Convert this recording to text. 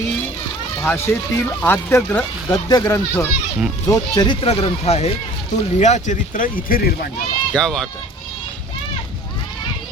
भाषेतील आद्य गद्य ग्रंथ जो चरित्र ग्रंथ आहे, तो लीळा चरित्र इथे निर्माण झाला. क्या बात है.